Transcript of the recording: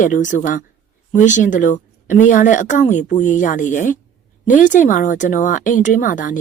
တယ်လို့ဆိုကငွေရှင်သလိုအမေကလည်းအကောင့်ငွေပူရေးရလေတယ်။နေ့အချိန်မှာတော့ကျွန်တော်ကအိမ်တွင်းမှာသာနေ။